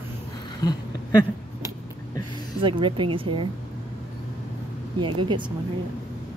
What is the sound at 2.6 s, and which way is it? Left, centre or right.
Speech, right.